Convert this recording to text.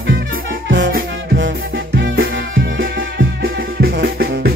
(no speech)